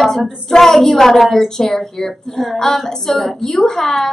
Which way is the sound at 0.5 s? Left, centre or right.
Centre.